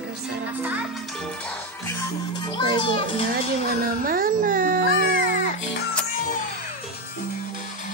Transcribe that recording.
Berserakan. Legonya di mana-mana.